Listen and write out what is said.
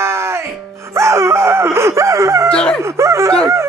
Jimmy! Jimmy!